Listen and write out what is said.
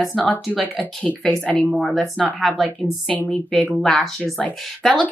Let's not do like a cake face anymore. Let's not have like insanely big lashes. Like that look